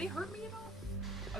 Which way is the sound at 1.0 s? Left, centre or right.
Centre.